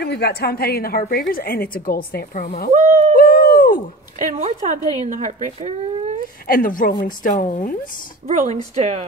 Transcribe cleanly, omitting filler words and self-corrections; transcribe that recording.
We've got Tom Petty and the Heartbreakers, and it's a gold stamp promo. Woo! Woo! And more Tom Petty and the Heartbreakers. And the Rolling Stones. Rolling Stones.